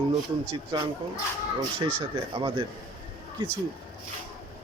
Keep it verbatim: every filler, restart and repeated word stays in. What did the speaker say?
নতুন চিত্রাঙ্কন এবং সেই সাথে আমাদের কিছু।